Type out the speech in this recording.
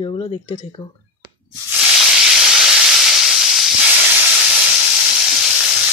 ভিডিওগুলো দেখতে থেকো।